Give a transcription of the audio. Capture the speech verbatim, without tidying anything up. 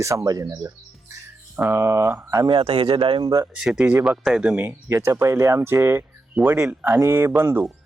संभाजीनगर. अं, आम्ही आता हे जे डाळिंब शेती जी बघताय तुम्ही, याच्या पहिले आमचे वडील आणि बंधू.